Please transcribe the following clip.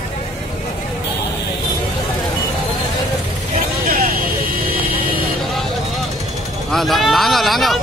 లాంగా లాంగా.